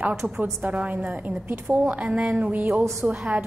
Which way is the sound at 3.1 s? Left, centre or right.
Centre.